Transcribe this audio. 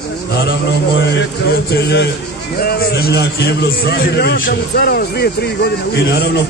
Naravno moje prijatelje, zemljak Ibro Zahirović. I naravno.